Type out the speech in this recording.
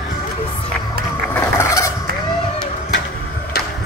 (no speech)